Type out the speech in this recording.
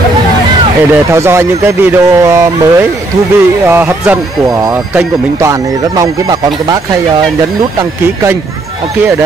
Để theo dõi những cái video mới thú vị, hấp dẫn của kênh của Minh Toàn thì rất mong quý bà con cô bác hãy nhấn nút đăng ký kênh, đăng ký ở đây.